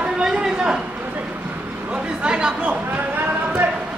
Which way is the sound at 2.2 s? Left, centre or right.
Centre.